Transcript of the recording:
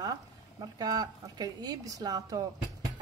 Marka markay ii bislaato.